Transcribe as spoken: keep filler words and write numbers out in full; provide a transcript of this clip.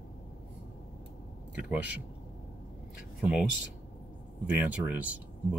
Good question. For most, the answer is